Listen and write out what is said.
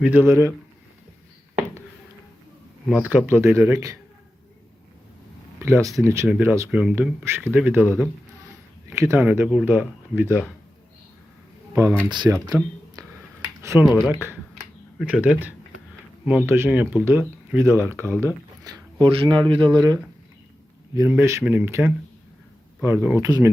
Vidaları matkapla delerek plastiğin içine biraz gömdüm. Bu şekilde vidaladım. İki tane de burada vida bağlantısı yaptım. Son olarak 3 adet montajın yapıldığı vidalar kaldı. Orijinal vidaları 25 milimken, pardon, 30 milim.